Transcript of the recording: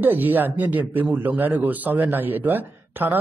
ဓာတ်ရေးရာမြင့်တင်ပေးမှုလုပ်ငန်းတွေကိုဆောင်ရွက်နိုင်ရေးအတွက်ဌာန